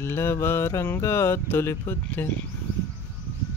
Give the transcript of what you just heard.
తెల్లవారంగా తొలిపొద్దు.